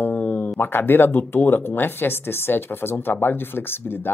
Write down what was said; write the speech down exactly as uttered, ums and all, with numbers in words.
Uma cadeira adutora com F S T sete para fazer um trabalho de flexibilidade.